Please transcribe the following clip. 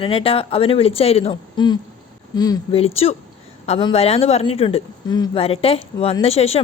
ശരണേട്ടാ അവനെ വിളിച്ചായിരുന്നോ? വിളിച്ചു. അവൻ വരാന്ന് പറഞ്ഞിട്ടുണ്ട്. വരട്ടെ, വന്ന ശേഷം.